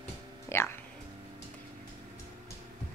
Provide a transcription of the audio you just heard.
Yeah.